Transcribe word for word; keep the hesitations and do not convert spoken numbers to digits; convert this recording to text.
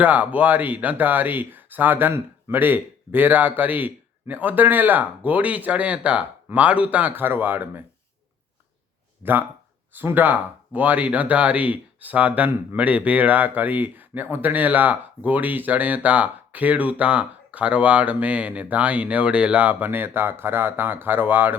ٻوهاري ڏنڌاري સાધન મળે ભેરા કરી ને ઓધણેલા ઘોડી ચડે તા માડું તાં ખરવાડ મેં. સુંઢા ٻوهاري ॾंधारी સાધન મળે ભેળા કરી ને ઓધણેલા ઘોડી ચડે તા ખેડૂતાં ખરવાડ મેં, ને ધાઈ નેવડેલા બને તા ખરા તાં ખરવાડ.